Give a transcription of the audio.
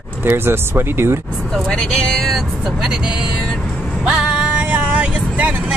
There's a sweaty dude. Sweaty dude, sweaty dude. Why are you standing there?